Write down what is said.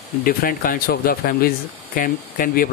Different kinds of the families can be.